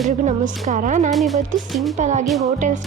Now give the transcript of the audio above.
ಎಲ್ರಿಗೂ ನಮಸ್ಕಾರ. ನಾನಿವತ್ತು ಸಿಂಪಲಾಗಿ ಹೋಟೆಲ್.